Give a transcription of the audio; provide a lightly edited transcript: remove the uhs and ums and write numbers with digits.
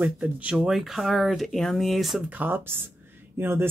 With the Joy card and the Ace of Cups, you know, this.